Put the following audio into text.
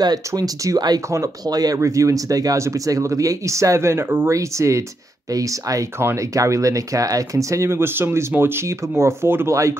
22 icon player review, and today, guys, we'll be taking a look at the 87 rated base icon, Gary Lineker. Continuing with some of these more cheaper, more affordable icons.